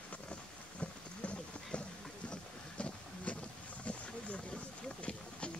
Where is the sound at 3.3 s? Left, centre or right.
Left.